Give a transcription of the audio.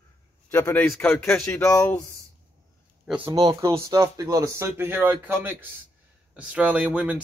Japanese Kokeshi dolls. Got some more cool stuff. Big lot of superhero comics. Australian women's